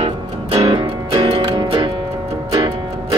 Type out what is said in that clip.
(no speech)